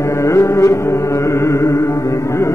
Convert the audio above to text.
Güldür.